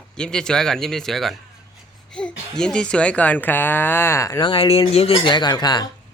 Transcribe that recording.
ยิ้มสวยๆก่อน ยิ้มสวยๆก่อน ยิ้มสวยๆก่อนค่ะ น้องไอรีนยิ้มสวยๆก่อนค่ะ